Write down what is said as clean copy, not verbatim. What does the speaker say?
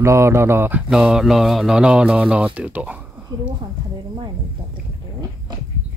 ラララララララララっていうと。お昼ご飯食べる前の歌ってこと？